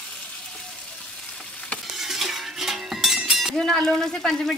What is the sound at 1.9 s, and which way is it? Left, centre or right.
Music, centre.